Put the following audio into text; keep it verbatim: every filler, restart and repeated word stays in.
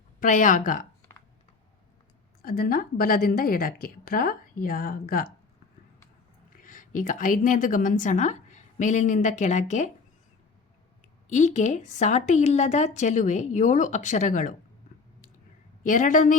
ಪ್ರಯಾಗ. ಅದನ್ನು ಬಲದಿಂದ ಎಡಕ್ಕೆ, ಪ್ರಯಾಗ. ಈಗ ಐದನೇದು ಗಮನಿಸೋಣ, ಮೇಲಿನಿಂದ ಕೆಳಕ್ಕೆ. ಈಕೆ ಸಾಟಿಯಿಲ್ಲದ ಚೆಲುವೆ, ಏಳು ಅಕ್ಷರಗಳು. ಎರಡನೇ.